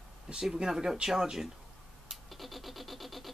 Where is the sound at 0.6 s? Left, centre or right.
Centre.